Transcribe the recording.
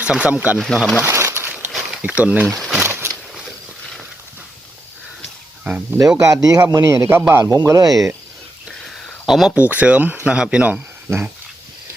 ซ้ำๆกันเนาะครับเนาะ อีกต้นหนึ่ง ได้โอกาสดีครับมื้อนี้ได้กลับบ้านผมก็เลย เอามาปลูกเสริมนะครับ พี่น้องนะ